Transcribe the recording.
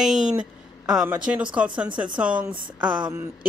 My channel's called Sunset Songs.